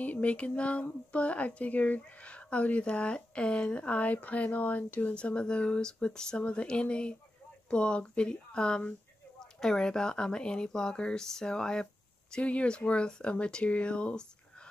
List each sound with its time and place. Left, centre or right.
0.0 s speech: left; by 12.4 s centre
12.4 s speech: left